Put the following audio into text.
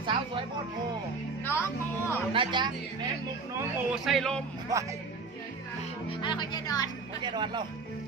สาวสวยโพดโพ น้องโม นะจ๊ะ แมงมุกน้องโมไส้ลม ว้าย อะไรของเจดอน ของเจดอนเรา